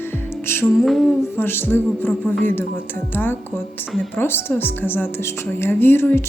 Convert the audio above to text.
Чому важливо проповідувати, так? От не просто сказати, що я віруючий,